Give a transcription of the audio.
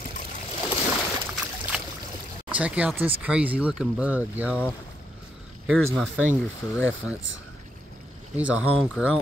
Check out this crazy looking bug, y'all. Here's my finger for reference. He's a honker. I don't